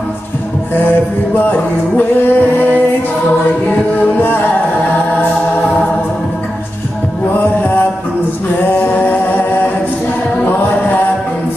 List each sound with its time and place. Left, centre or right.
2.0 s music: left
8.7 s singing: left